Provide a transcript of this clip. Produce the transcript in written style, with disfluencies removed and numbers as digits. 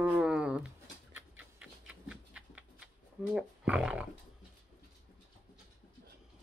Ja.